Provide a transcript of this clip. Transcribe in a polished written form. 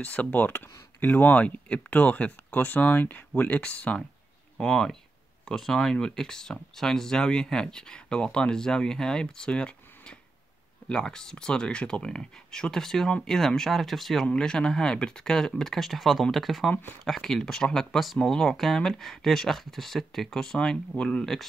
ال support، ال Y بتاخذ cosine وال X sine، Y cosine وال X sine، sine الزاوية هاي. لو أعطاني الزاوية هاي بتصير العكس، بتصير الإشي طبيعي. شو تفسيرهم؟ إذا مش عارف تفسيرهم ليش أنا هاي بدكش تحفظهم بدك تفهم، احكي لي بشرح لك بس موضوع كامل ليش أخذت الستة cosine وال X.